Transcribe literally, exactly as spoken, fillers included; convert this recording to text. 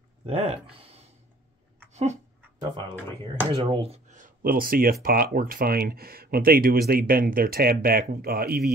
That. Hmm. Stuff out of the way here. Here's our old little C F pot. Worked fine. What they do is they bend their tab back. Uh, E V.